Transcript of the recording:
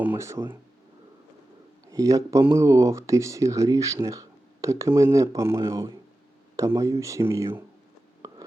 Помисли. Як помилував Ти всіх грішних, так і мене помилуй та мою сім'ю.